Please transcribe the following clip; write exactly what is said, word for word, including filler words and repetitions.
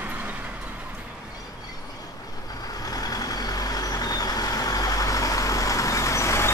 (no speech)